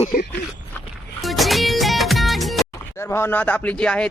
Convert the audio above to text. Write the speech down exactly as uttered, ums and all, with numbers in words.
तर भावांनो, आता आपली जी आहे.